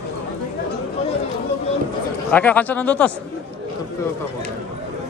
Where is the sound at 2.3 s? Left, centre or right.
Centre.